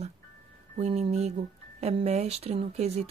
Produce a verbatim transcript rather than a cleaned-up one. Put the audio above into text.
O inimigo é mestre no quesito.